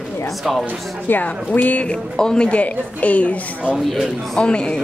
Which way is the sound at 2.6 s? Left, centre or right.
Left.